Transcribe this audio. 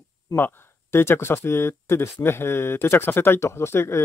定着させてですね、定着させたいと。そして、